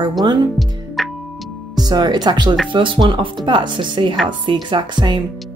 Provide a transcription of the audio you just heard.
1. So it's actually the first one off the bat. So see how it's the exact same